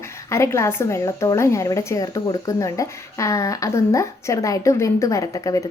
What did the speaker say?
അര ഗ്ലാസ് വെള്ളത്തോളം ഞാനിവിടെ ചേർത്ത് കൊടുക്കുന്നുണ്ട്. അതൊന്ന് ചെറുതായിട്ട് വെന്ത് വരത്തക്ക വിധത്തിൽ.